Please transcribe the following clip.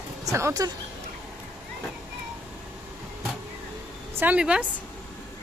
Sen otur. Sen bir bas.